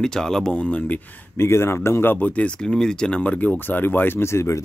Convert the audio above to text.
చాలా బాగుందండి. మీకు ఏదైనా అర్థం కాకపోతే స్క్రీన్ మీద ఇచ్చే నెంబర్కి ఒకసారి వాయిస్ మెసేజ్ పెడితే.